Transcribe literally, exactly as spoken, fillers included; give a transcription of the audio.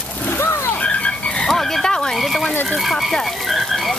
Oh, get that one. Get the one that just popped up.